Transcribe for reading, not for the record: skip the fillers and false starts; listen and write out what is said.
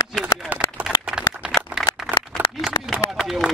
Yani. Hiçbir partiye oy